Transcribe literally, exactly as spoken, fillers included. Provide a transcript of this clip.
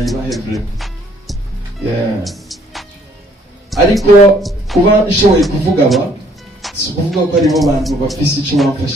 Ibahe vraiment. Yeah. Ariko kuba nshoboye kuvuga aba, si ukuvuga ko aribo bantu bafise ico bamfashije.